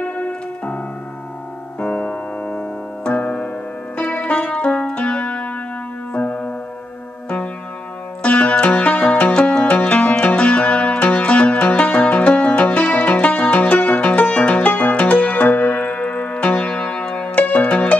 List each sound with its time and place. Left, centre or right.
0.0 s music: left
1.8 s music: left
8.2 s music: left
9.8 s music: left
15.4 s music: left